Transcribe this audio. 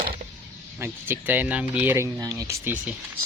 Mag-check tayo ng bearing ng XTC.